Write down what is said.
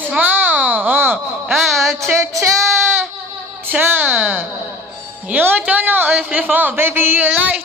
Small. Cha cha cha. You don't know if before, baby, you like.